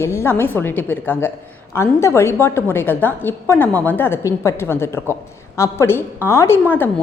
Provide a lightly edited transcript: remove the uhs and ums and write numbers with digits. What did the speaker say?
எல்லாமே சொல்லிட்டு போயிருக்காங்க. அந்த வழிபாட்டு முறைகள் தான் இப்போ நம்ம வந்து அதை பின்பற்றி வந்துட்ருக்கோம். அப்படி ஆடி மாதம்.